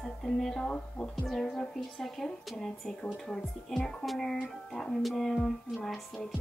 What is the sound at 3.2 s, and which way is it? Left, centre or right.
Speech, centre.